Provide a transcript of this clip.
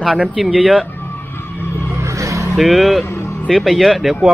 ทานน้ำจิ้มเยอะๆ ซื้อไปเยอะเดี๋ยวกลัว